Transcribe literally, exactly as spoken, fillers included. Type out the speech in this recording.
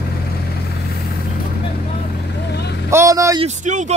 Oh no, you've still got.